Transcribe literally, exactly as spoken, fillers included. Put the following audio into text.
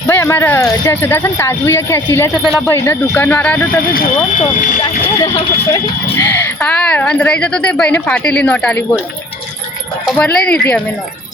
ભાઈ, અમારા જશોદા છે ને તાજવું એ ખેંચી લે છે પેલા ભાઈને દુકાન વાળાનું. તમે જુઓ ને તો, હા, અંદર રહી જતો તે ભાઈને ફાટેલી નોટ આલી, બોલો. ખબર લઈ લીધી અમે નોટ.